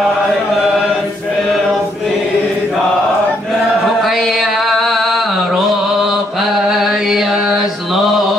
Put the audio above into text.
Silence fills the darkness. Ruqayya, Ruqayya's Lord.